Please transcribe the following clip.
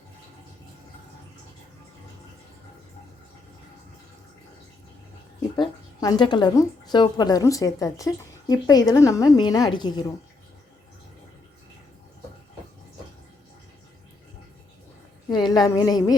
இப்போ மஞ்சள் கலரும் சிவப்பு கலரும் சேர்த்தாச்சு. இப்போ இதில் நம்ம மீனை அடுக்கிக்கிறோம். எல்லா மீனையுமே.